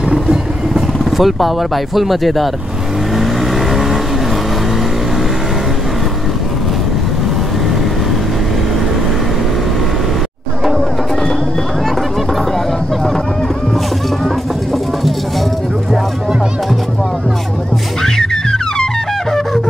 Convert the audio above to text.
Full power भाई, full मज़ेदार।